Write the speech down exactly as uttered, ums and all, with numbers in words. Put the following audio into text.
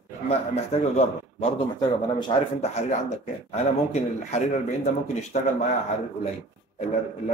ما- محتاج اجرب برضه، محتاج أجرب. أنا مش عارف انت حرير عندك كام. أنا ممكن الحرير أربعين ده ممكن يشتغل معايا حرير قليل. ال